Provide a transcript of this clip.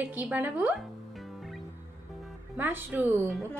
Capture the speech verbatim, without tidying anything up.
কি বানাবো? মাশরুম।